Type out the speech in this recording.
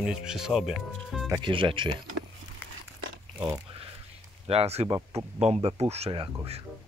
Mieć przy sobie takie rzeczy. O, teraz chyba bombę puszczę jakoś.